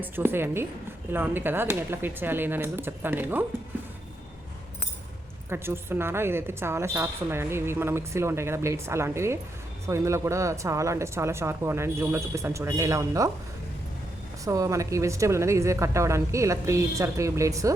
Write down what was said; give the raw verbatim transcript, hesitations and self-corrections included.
చూసేయండి, ఇలా ఉంది కదా. దీన్ని ఎట్లా ఫిట్ చేయాలి అనేది చెప్తాను నేను. ఇక్కడ చూస్తున్నారా, ఇదైతే చాలా షార్ప్స్ ఉన్నాయండి. ఇవి మన మిక్సీలో ఉంటాయి కదా బ్లేడ్స్, అలాంటివి. సో ఇందులో కూడా చాలా అంటే చాలా షార్ప్గా ఉన్నాయండి. జూమ్లో చూపిస్తాను చూడండి ఎలా ఉందో. సో మనకి వెజిటేబుల్ అనేది ఈజీగా కట్ అవ్వడానికి ఇలా త్రీ ఇచ్చారు, త్రీ బ్లేడ్స్.